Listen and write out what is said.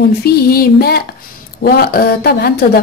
فيه ماء، وطبعا تضع.